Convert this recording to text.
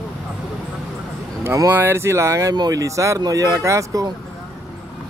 Vamos a ver si la van a inmovilizar, no lleva casco.